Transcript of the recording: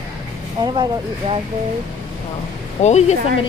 Anybody gonna eat raspberries? No. Well, we get some of